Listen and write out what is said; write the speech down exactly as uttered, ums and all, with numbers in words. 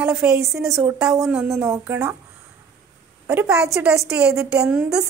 നിങ്ങളെ ഫേസിന് സൂട്ടാവുമെന്നൊന്ന് നോക്കണം. ഒരു പാച്ച് ടെസ്റ്റ് ചെയ്തിട്ട് എന്ത്.